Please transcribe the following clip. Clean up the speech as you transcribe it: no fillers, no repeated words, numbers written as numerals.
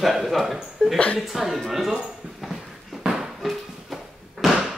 Hur kan ni tajma den så?